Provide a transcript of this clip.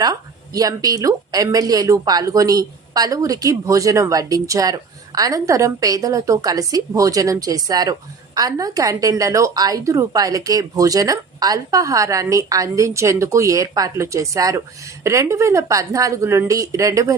ఎంపీలు, ఎమ్మెల్యేలు పాల్గొని పలువురికి భోజనం వడ్డించారు. అనంతరం పేదలతో కలిసి భోజనం చేశారు. అన్నా క్యాంటీన్లలో 5 రూపాయలకే భోజనం, అల్పాహారాన్ని అందించేందుకు ఏర్పాట్లు చేశారు. 2014 నుండి రెండు వేల